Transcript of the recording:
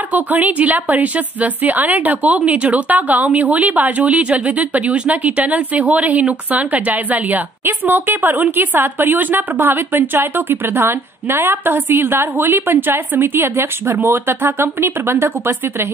को खणी जिला परिषद सदस्य अनिल ढकोग ने जड़ोता गांव में होली बाजोली जल विद्युत परियोजना की टनल से हो रहे नुकसान का जायजा लिया। इस मौके पर उनके साथ परियोजना प्रभावित पंचायतों की प्रधान, नायब तहसीलदार, होली पंचायत समिति अध्यक्ष भरमौर तथा कंपनी प्रबंधक उपस्थित रहे।